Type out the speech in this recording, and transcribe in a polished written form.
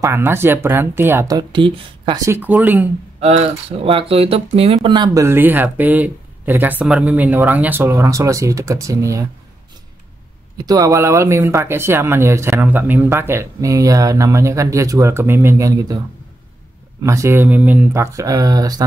Panas ya berhenti atau dikasih cooling. Waktu itu Mimin pernah beli HP dari customer Mimin, orangnya Solo, orang Solo sih, deket sini ya. Itu awal-awal Mimin pakai sih aman ya, jarang tak Mimin pakai ya, namanya kan dia jual ke Mimin kan gitu. Masih Mimin pakai.